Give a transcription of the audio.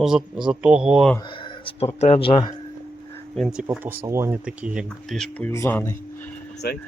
Ну, за того Спортеджа він типу по салоні такий, як більш поюзаний. Цей?